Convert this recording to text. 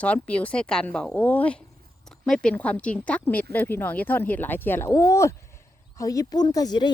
สรปิวใส่กันบอกโอ้ย ไม่เป็นความจริงจักเม็ดเลยพี่น้องยายท่อนเฮ็ดหลายเที่ยละโอ้ย เขาญี่ปุ่นก็สิได้